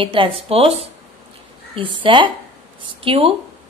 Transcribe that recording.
A transpose is a skew.